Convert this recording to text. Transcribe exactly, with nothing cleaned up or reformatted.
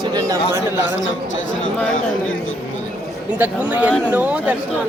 చూడండి ఆ మాటలు ఆనందం. ఇంతకుముందు ఎన్నో దర్శనాలు.